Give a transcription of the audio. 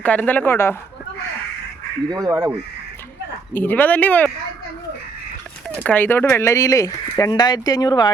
കരിന്തലക്കോടോ? 20 വാഴ പോയി. 20അല്ലേ പോയോ? കൈതോട് വെള്ളരിയിലേ 2500 വാഴ.